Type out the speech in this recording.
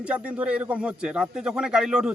3-4 দিন ধরে এরকম হচ্ছে। রাত্রে যখন গাড়ি লোড।